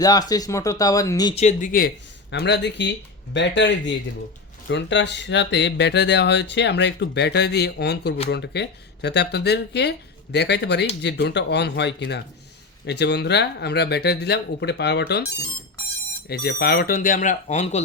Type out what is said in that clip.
ব্লাসলেস motor, তা আবার নিচের দিকে আমরা দেখি ব্যাটারি দিয়ে দেবো। ড্রোনটার সাথে ব্যাটারি দেওয়া হয়েছে। আমরা একটু ব্যাটারি দিয়ে অন করবো ড্রোনটাকে, যাতে আপনাদেরকে দেখাইতে পারি যে ড্রোনটা অন হয় কিনা। এই যে বন্ধুরা, আমরা ব্যাটারি দিলাম, উপরে পাওয়ার বাটন, এই যে পাওয়ার বাটন দিয়ে আমরা অন করলাম।